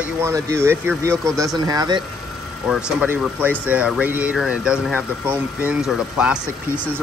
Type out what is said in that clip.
What you want to do if your vehicle doesn't have it, or if somebody replaced a radiator and it doesn't have the foam fins or the plastic pieces.